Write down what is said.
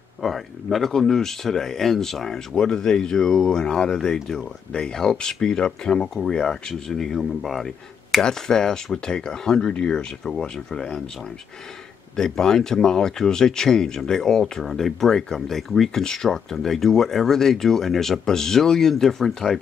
All right, medical news today. Enzymes. What do they do and how do they do it? They help speed up chemical reactions in the human body. That fast would take 100 years if it wasn't for the enzymes. They bind to molecules, they change them, they alter them, they break them, they reconstruct them, they do whatever they do, and there's a bazillion different types.